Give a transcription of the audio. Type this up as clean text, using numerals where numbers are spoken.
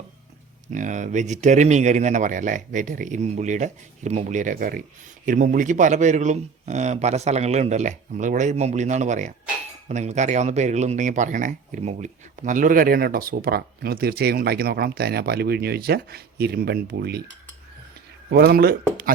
Vegetarian മീൻ കറി എന്ന് തന്നെ പറയാം അല്ലേ? വെജിറ്റേറിയൻ ഇരുമ്പുള്ളിയുടെ കറി. ഇരുമ്പുള്ളിക്ക് പല പേരുകളും പല സ്ഥലങ്ങളിലും ഉണ്ടല്ലേ. നമ്മളിവിടെ ഇരുമ്പുള്ളി എന്നാണ് പറയുക. അപ്പോൾ നിങ്ങൾക്ക് അറിയാവുന്ന പേരുകളുണ്ടെങ്കിൽ പറയണേ. ഇരുമ്പുള്ളി അപ്പോൾ നല്ലൊരു കറിയാണ് കേട്ടോ, സൂപ്പറാണ്. നിങ്ങൾ തീർച്ചയായും ഉണ്ടാക്കി നോക്കണം. തേങ്ങാപ്പാൽ പിഴിഞ്ഞ് ഒഴിച്ച ഇരുമ്പൻ പുള്ളി. അതുപോലെ നമ്മൾ